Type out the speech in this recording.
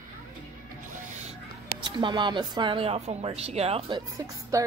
My mom is finally off from work. She got off at 6:30.